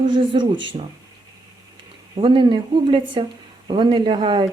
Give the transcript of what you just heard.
Дуже зручно. Вони не губляться, вони лягають.